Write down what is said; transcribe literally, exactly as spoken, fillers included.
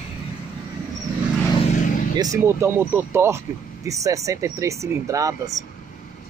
Esse motor é um motor Torque de sessenta e três cilindradas.